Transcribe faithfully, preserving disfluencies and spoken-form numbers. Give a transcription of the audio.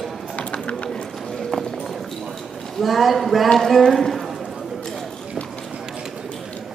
Lad Radner.